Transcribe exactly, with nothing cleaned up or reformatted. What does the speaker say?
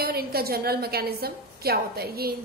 और इनका general mechanism क्या होता है, ये।